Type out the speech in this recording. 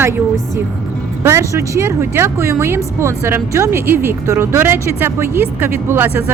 Усіх! В першу чергу дякую моїм спонсорам Тьомі і Віктору. До речі, ця поїздка відбулася за